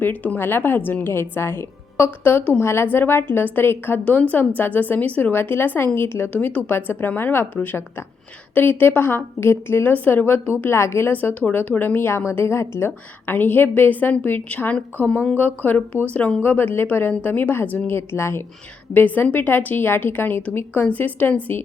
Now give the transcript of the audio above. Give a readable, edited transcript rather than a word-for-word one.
पीठ तुम्हाला भाजून घ्यायचं आहे. फक्त तुम्हाला जर वाटलंच तर एखाद दोन चमचा, जसं मी सुरुवातीला सांगितलं, तुम्ही तुपाचं प्रमाण वापरू शकता. तर इथे पहा, घेतलेलं सर्व तूप लागेल असं थोडं थोडं मी यामध्ये घातलं आणि हे बेसन पीठ छान खमंग खरपूस रंग बदलेपर्यंत मी भाजून घेतलं आहे. बेसन पिठाची या ठिकाणी तुम्ही कन्सिस्टन्सी